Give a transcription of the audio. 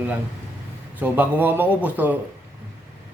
Lang. So bago mo maubos to,